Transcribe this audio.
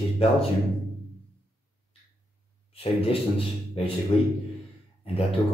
Is Belgium, same distance basically, and that took